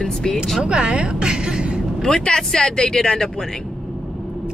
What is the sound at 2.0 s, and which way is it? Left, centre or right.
A woman's voice, left.